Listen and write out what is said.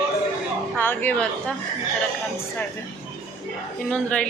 ಹಾಗೆ ಬರ್ತಾ ಈ ಥರ ಕಾಣಿಸ್ತಾ ಇದೆ. ಇನ್ನೊಂದು ರೈಲ್.